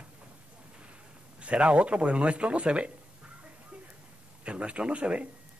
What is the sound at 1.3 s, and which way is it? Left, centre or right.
A man's voice, right.